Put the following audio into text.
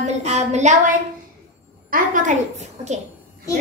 Melawan Apocalypse. Okey.